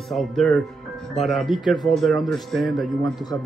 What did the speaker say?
Out there, but be careful there. Understand that you want to have